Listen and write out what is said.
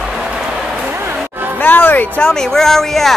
Mallory, tell me, where are we at?